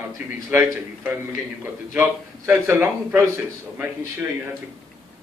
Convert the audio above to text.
2 weeks later, you phone them again, you've got the job. So it's a long process of making sure you have to.